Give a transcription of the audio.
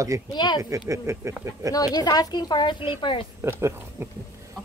Yes. No, she's asking for her slippers.